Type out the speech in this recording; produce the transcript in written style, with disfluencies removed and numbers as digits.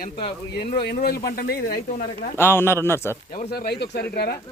ఎన్ని రోజులు పంట అండి ఇది? రైతు ఉన్నారు ఇక్కడ? ఉన్నారు సార్. ఎవరు సార్ రైతు? ఒకసారి ఇటు రారా.